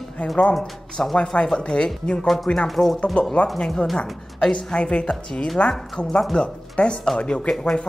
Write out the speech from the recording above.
Hay ROM, sóng Wi-Fi vẫn thế nhưng con Q5 Pro tốc độ load nhanh hơn hẳn, Ace 2V thậm chí lag không load được. Test ở điều kiện Wi-Fi.